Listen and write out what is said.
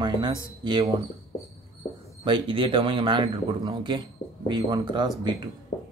Minus A1 by இதே டேர்மை இங்கே மேக்னிடியூட் கொடுக்கணும். Okay, B1 cross B2.